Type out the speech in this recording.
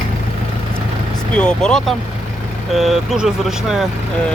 З півоборота. Дуже зручне.